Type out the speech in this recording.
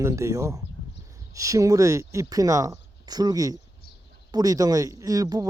는데요. 식물의 잎이나 줄기, 뿌리 등의 일부분.